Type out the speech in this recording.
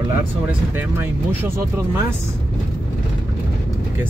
Hablar sobre ese tema y muchos otros más que